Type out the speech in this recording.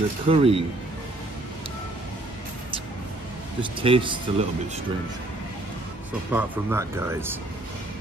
The curry just tastes a little bit strange. So apart from that, guys,